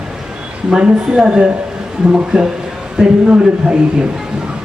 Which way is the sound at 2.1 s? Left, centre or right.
Right.